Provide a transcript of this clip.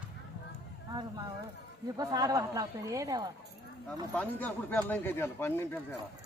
अरे माव, हे बस आडवा हात लावतो रे देवा. हा, मग पाणी त्याला कुठं प्यायला नाही काय त्याला पाणी नाही प्यायला त्याला.